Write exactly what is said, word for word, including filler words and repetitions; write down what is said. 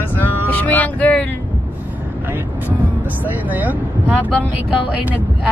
So, Push mo yan, girl. Ay, basta yun na yun. Habang ikaw ay nag